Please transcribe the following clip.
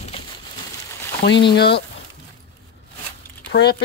Cleaning up, prepping.